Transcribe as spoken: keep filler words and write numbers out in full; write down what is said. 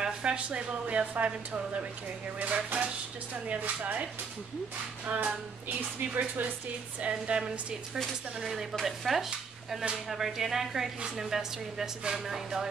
A fresh label, we have five in total that we carry here. We have our fresh just on the other side. Mm-hmm. Um, it used to be Birchwood Estates, and Diamond Estates purchased them and relabeled it fresh. And then we have our Dan Aykroyd, he's an investor, he invested about a million dollars.